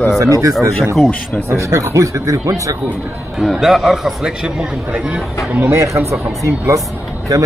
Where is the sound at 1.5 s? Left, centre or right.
Right.